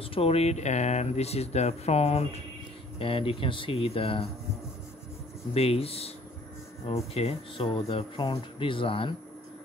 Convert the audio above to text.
Storrid, and this is the front, and you can see the base. Okay, so the front design.